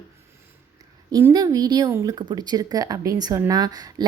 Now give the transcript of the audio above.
இந்த வீடியோ உங்களுக்கு பிடிச்சிருக்கு அப்படின்னு சொன்னால்.